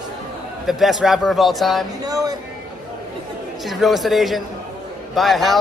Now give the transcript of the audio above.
The best rapper of all time. You know it. She's a real estate agent. Buy a house.